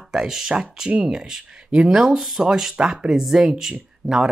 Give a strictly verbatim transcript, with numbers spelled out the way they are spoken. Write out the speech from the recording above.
Chatinhas e não só estar presente na hora.